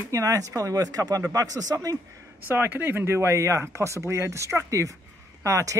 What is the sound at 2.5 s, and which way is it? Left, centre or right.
Speech, right.